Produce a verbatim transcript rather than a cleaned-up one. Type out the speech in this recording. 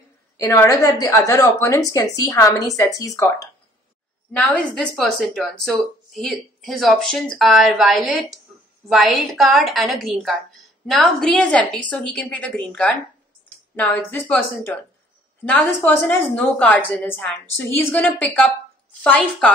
in order that the other opponents can see how many sets he's got. Now is this person's turn. So he, his options are violet, wild card and a green card. Now green is empty, so he can play the green card. Now it's this person's turn. Now this person has no cards in his hand. So he's gonna pick up five cards.